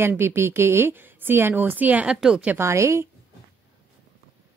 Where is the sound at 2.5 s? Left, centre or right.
Right.